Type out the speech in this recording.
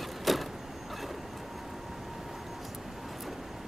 (no speech)